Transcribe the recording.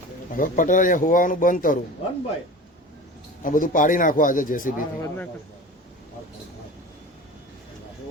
હવે પટેલ, અહીંયા હોવાનું બંધ કરું. આ બધું પાડી નાખો આજે જેસીબીથી.